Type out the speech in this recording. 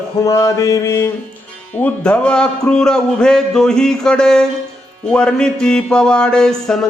रखुमादेवी. उद्धव अक्रूर उभे दोहीकडे, वर्णिती पवाडे. सन.